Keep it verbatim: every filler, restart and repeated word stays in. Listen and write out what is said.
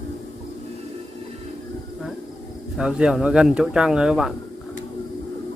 Đấy, sáo diều nó gần chỗ trăng rồi các bạn.